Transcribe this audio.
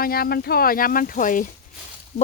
ยามมันท้อยามมันถอย